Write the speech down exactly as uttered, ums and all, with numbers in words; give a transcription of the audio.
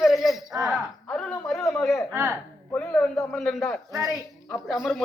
அருளும் அருளுமாக கொலியில வந்து அமர்ந்திருந்தார். சரி. அப்படி அமரும்.